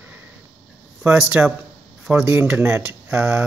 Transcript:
First up, for the internet.